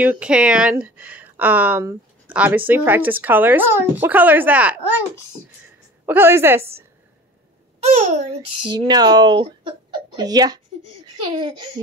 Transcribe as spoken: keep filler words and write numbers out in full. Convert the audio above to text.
You can um, obviously practice colors. What color is that? Orange. What color is this? Orange. No. Yeah.